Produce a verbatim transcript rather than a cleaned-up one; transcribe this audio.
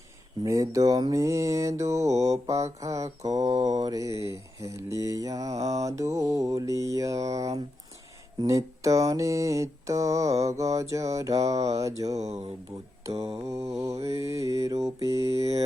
মৃদু মৃদু পাখা করে হেলিয়া দুলিয়া। নিত্য নিত্য গজরাজ বুদ্ধ রূপে।